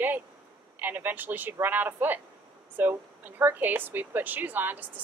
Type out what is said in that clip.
Day. And eventually she'd run out of foot. So in her case, we put shoes on just to